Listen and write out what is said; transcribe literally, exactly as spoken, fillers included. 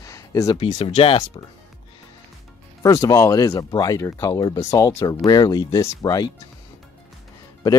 is a piece of jasper. First of all, it is a brighter color. Basalts are rarely this bright. But